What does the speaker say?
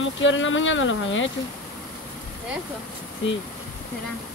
¿Qué hora en la mañana los han hecho? ¿Eso? Sí. ¿Será?